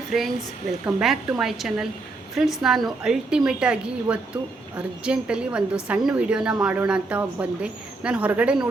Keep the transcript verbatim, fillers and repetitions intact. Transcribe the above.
Friends, welcome back to my channel. Friends, ನಾನು ಅಲ್ಟಿಮೇಟಾಗಿ ಇವತ್ತು ಅರ್ಜೆಂಟಲ್ಲಿ ಒಂದು ಸಣ್ಣ ವಿಡಿಯೋನ ಮಾಡೋಣ ಅಂತ ಬಂದೆ. ನಾನು ಹೊರಗಡೆ ನೋಡಿ.